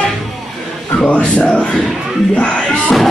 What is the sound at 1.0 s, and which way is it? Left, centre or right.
Speech, left.